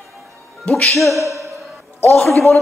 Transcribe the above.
Bu kishi oxirgi bo'lib.